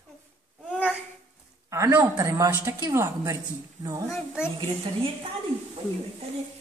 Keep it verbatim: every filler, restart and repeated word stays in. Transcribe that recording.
Ne. Ano, tady máš taky vlak, Bertí. No, někde tady je tady. Podívej, tady.